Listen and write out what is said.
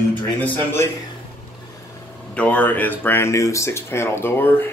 Drain assembly. Door is brand new 6-panel door.